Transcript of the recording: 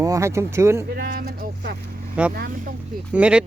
อ๋อให้ชุ่มชื้น เวลามันออกฝัก ครับ น้ำมันต้องเปียก ไม่ได้